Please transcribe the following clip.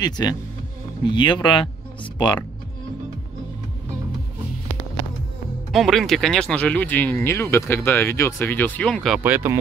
Видите? Евроспар. В самом рынке, конечно же, люди не любят, когда ведется видеосъемка, поэтому